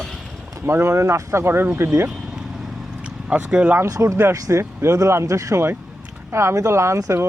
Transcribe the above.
মাঝে মাঝে নাস্তা করে রুটি দিয়ে। আজকে লাঞ্চ করতে আসছি, যেহেতু লাঞ্চের সময়, আর আমি তো লাঞ্চ এবং